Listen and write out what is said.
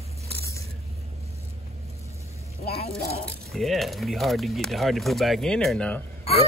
Yeah, it'd be hard to put back in there now.